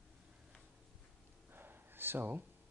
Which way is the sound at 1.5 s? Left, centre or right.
Right.